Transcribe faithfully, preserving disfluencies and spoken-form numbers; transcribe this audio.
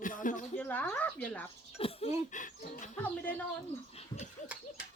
เราก็จะหลับอย่าหลับ เขาไม่ได้นอน